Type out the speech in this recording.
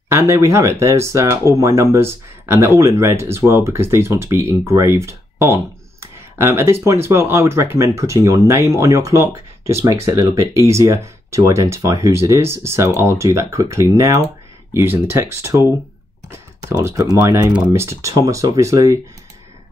And there we have it. There's all my numbers, and they're all in red as well because these want to be engraved on. At this point as well, I would recommend putting your name on your clock. Just makes it a little bit easier to identify whose it is. So I'll do that quickly now using the text tool. So I'll just put my name, I'm Mr. Thomas, obviously.